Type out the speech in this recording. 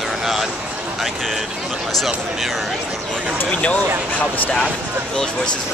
Or not I could look myself in the mirror and go to work. Do we know how the staff of Village Voices